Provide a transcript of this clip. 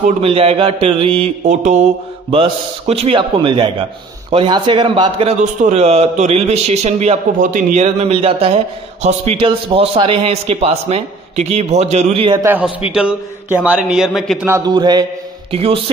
मिल जाएगा, टिर्री, ऑटो, बस, कुछ भी आपको मिल जाएगा। और यहाँ से अगर हम बात करें दोस्तों तो रेलवे स्टेशन भी आपको बहुत ही नियर में मिल जाता है। हॉस्पिटल्स बहुत सारे हैं इसके पास में, क्योंकि बहुत जरूरी रहता है हॉस्पिटल कि हमारे नियर में कितना दूर है, क्योंकि उससे।